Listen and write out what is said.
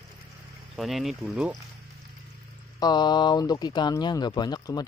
Soalnya ini dulu untuk ikannya nggak banyak, cuma.